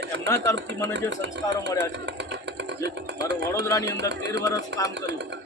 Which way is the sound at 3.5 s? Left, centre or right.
Centre.